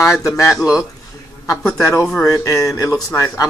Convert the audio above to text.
The matte look. I put that over it and it looks nice. I'm